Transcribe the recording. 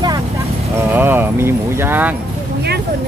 ย่างจ้ะ เออ มีหมูย่าง หมูย่างส่วน